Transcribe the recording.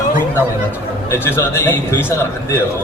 안 보인다고 해가지고. 네, 죄송한데 이 더 이상은 안 돼요.